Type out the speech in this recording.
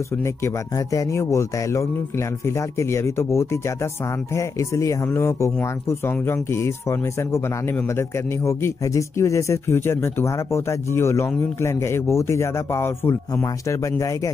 सुनने के बाद तैनियो बोलता है लॉन्गयून क्लैन फिलहाल के लिए अभी तो बहुत ही ज्यादा शांत है, इसलिए हम लोगों को हुआंगफू सोंगजोंग की इस फॉर्मेशन को बनाने में मदद करनी होगी, जिसकी वजह से फ्यूचर में तुम्हारा पोता जियो लॉन्गयून क्लैन का एक बहुत ही ज्यादा पावरफुल मास्टर बन जाएगा।